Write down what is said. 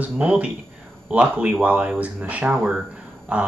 Moldy. Luckily, while I was in the shower,